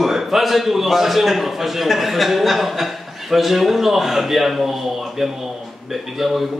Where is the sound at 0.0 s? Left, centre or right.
Centre.